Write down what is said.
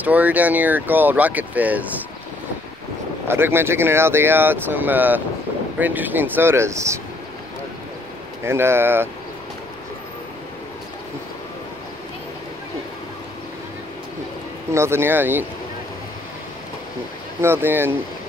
Store down here called RocketFizz. I took my chicken and out. They got some pretty interesting sodas. And nothing yet. Nothing.